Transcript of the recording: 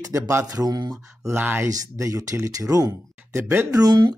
The bathroom lies the utility room. The bedroom.